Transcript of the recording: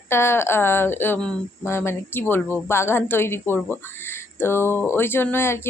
একটা মানে কি বলবো, বাগান তৈরি করব। তো ওই জন্যই আর কি।